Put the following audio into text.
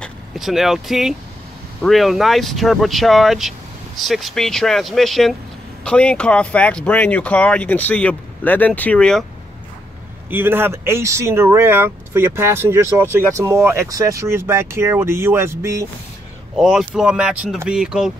It's an LT, real nice turbocharged, 6-speed transmission, clean Carfax, brand new car. You can see your leather interior. You even have AC in the rear for your passengers. Also, you got some more accessories back here with the USB, all floor mats in the vehicle.